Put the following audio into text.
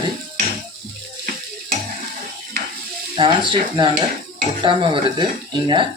நான்ஸ்டிக்னால ஒட்டாமல் வருது. நீங்கள்.